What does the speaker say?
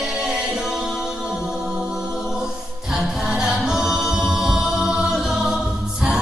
の宝物。